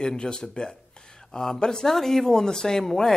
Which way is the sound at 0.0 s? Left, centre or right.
Centre.